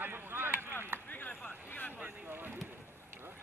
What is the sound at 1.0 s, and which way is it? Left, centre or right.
Chop, left.